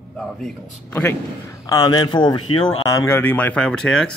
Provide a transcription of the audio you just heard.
vehicles. Okay. Then for over here, I'm going to do my 5 attacks.